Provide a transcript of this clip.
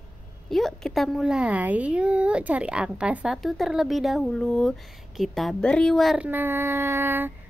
Yuk kita mulai, yuk cari angka 1 terlebih dahulu. Kita beri warna.